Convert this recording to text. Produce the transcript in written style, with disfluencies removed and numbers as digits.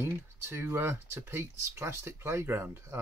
To Pete's Plastic Playground.